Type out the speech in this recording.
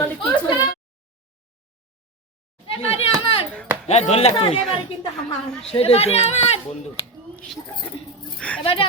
এবারে আমার। হ্যাঁ, ধর লাগ তুই। এবারে কিন্তু আমার। সেটাই তো। বন্ধু। এবারে।